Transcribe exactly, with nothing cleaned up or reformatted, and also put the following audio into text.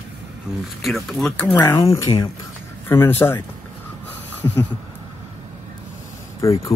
Let's get up and look around camp from inside. Very cool.